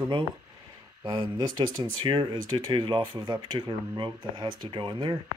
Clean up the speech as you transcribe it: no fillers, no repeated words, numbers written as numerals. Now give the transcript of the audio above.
remote. Then this distance here is dictated off of that particular remote that has to go in there.